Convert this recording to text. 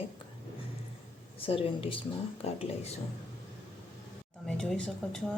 એક સર્વિંગ ડીશમાં કાઢી લઈશું. તમે જોઈ શકો છો.